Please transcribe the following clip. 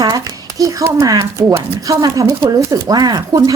ที่เข้ามาป่วนเข้ามาทำให้คุณรู้สึกว่าคุณ